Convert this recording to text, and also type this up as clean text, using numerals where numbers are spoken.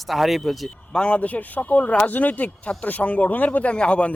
হারিয়ে ফেলছি। বাংলাদেশের সকল রাজনৈতিক ছাত্র সংগঠনের প্রতি আমি আহ্বান।